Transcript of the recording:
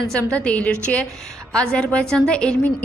Sərəncamda deyilir ki, Azərbaycanda elmin.